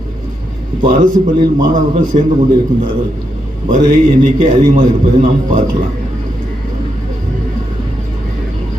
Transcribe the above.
இப்போ அரசு பள்ளியில் மாணவர்கள் சேர்ந்து கொண்டிருக்கின்றார்கள். வருகை எண்ணிக்கை அதிகமாக இருப்பதை நாம் பார்க்கலாம்.